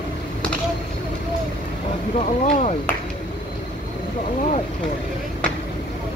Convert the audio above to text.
Oh, have you got a light? Have you got a light for me?